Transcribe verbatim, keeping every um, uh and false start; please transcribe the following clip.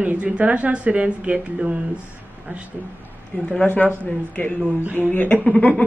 Is do international students get loans, Ashley? The international students get loans in where?